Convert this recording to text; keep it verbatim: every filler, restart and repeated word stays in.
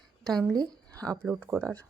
Timely upload করার।